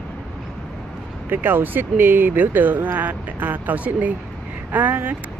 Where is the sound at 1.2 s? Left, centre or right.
Right.